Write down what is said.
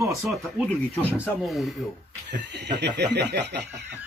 2 sata u drugi ćošak, samo ovo i ovo.